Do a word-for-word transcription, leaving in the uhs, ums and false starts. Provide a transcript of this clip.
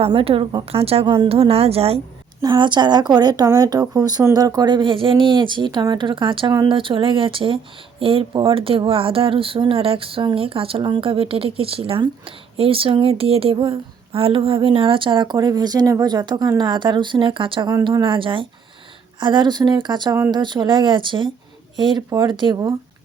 টমেটোর কাঁচা গন্ধ না যায়। নাড়াচাড়া করে টমেটো খুব সুন্দর করে ভেজে নিয়েছি, টমেটোর কাঁচা গন্ধ চলে গেছে। এরপর দেব আদা রসুন আর একসঙ্গে কাঁচা লঙ্কা বেটে রেখেছিলাম, এর সঙ্গে দিয়ে দেব। ভালোভাবে নাড়াচাড়া করে ভেজে নেব যতক্ষণ না আদা রসুনের কাঁচা গন্ধ না যায়। আদা রসুনের কাঁচা গন্ধ চলে গেছে। এরপর দেব।